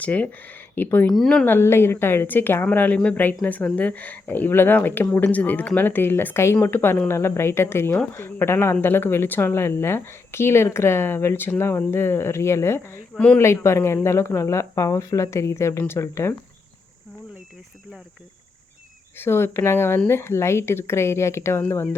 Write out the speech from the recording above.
இப்போ இன்னும் நல்ல இருட்டாயிடுச்சு. கேமராலையுமே பிரைட்னஸ் வந்து இவ்வளோ தான் வைக்க முடிஞ்சுது, இதுக்கு மேலே தெரியல. ஸ்கை மட்டும் பாருங்கள், நல்லா பிரைட்டாக தெரியும். பட் ஆனால் அந்தளவுக்கு வெளிச்சம்லாம் இல்லை. கீழே இருக்கிற வெளிச்சம் தான் வந்து real. Moon light பாருங்கள் எந்த அளவுக்கு நல்லா பவர்ஃபுல்லாக தெரியுது அப்படின்னு சொல்லிட்டு. மூன் லைட் விசிபிளாக இருக்குது. ஸோ இப்போ நாங்கள் வந்து லைட் இருக்கிற ஏரியா கிட்ட வந்து.